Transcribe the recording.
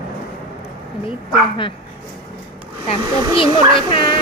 อันนี้อีกตัวค่ะ สามตัวผู้หญิงหมดเลยค่ะ